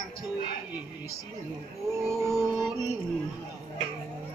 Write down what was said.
Cui sin lunx.